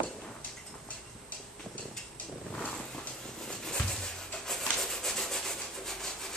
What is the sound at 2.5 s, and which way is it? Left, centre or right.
Vehicle, centre.